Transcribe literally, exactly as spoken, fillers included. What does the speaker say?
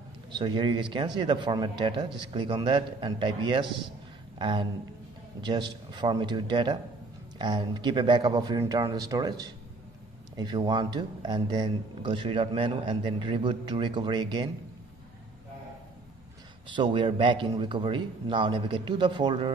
So here you guys can see the format data. Just click on that and type yes and just format your data, and keep a backup of your internal storage if you want to, and then go to dot menu and then reboot to recovery again. So we are back in recovery. Now navigate to the folder.